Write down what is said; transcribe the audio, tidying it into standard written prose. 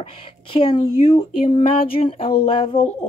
Can you imagine a level